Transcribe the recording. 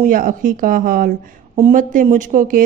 या अखी का हाल। उम्मत ने मुझको कह।